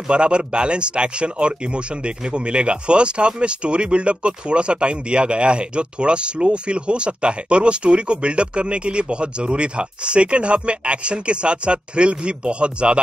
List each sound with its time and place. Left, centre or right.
0.1 s speech: right